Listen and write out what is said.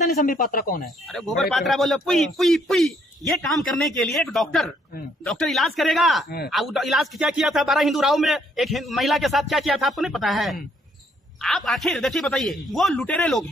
नहीं संबित पात्रा कौन है? अरे गोबर पात्रा बोले पुई पुई पुई, ये काम करने के लिए एक डॉक्टर इलाज करेगा। इलाज क्या किया था 12 हिंदू राव में एक महिला के साथ क्या किया था आपको नहीं पता है? आप आखिर देखिए बताइए, वो लुटेरे लोग।